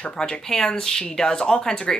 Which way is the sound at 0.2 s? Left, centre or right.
Centre.